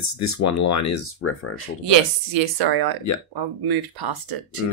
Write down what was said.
This one line is referential to both. Yes, sorry, I moved past it too.